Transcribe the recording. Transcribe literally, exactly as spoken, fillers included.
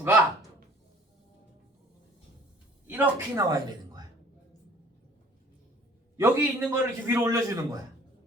가 이렇게 나와야 되는 거야. 여기 있는 거를 이렇게 위로 올려주는 거야.